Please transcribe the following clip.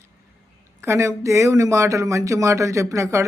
కానీ దేవుని మాటలు, మంచి మాటలు చెప్పిన కాడ.